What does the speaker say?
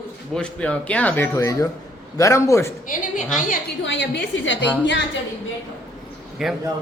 Boost ક્યાં બેઠો એ જો? ગરમ બૂસ્ટ. એને મેં અહીંયા કીધું અહીંયા બેસી જા, તો ન્યા ચડીને બેઠો. કેમ?